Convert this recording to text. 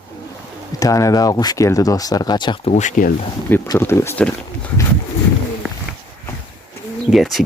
Bir tane daha kuş geldi dostlar. Kaçak bir kuş geldi. Bir pırıltı gösterelim. Gerçi.